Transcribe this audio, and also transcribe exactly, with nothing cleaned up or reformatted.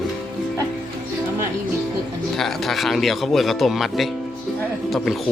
เอามาอีกนี่คืออันนี้ ถ้าถ้าคางเดียวเขาเบิ่งข้าวต้มมัดเด้ ต้องเป็นคู่